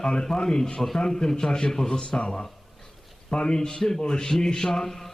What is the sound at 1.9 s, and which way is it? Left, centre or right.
A man's voice, left.